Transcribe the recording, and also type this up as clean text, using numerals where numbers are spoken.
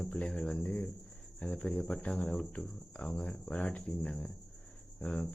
பிள்ளைகள் வந்து அந்த பெரிய பட்டாங்களை விட்டு அவங்க விளையாடிட்டு இருந்தாங்க.